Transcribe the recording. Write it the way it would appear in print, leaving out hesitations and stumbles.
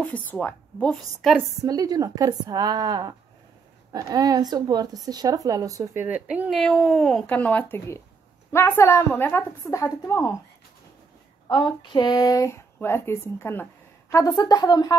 Buufis waay, buufis karis ma lihi jirno, karis haa. Si boorta si sharaf laa loo soo feeday dhingiw. Kanna waa tegi, mac salaamo. Meeqaa tagta? Saddexaa tagti maaho? Okay, waa arkaysin kana hadda saddexda maxaa.